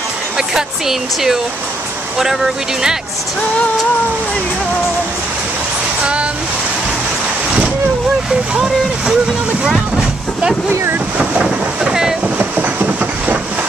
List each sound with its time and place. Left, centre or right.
0.4 s speech: centre
8.3 s speech: centre
11.1 s vehicle: centre
12.4 s train: right